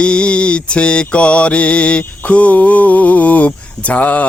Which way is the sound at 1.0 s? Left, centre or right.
Left.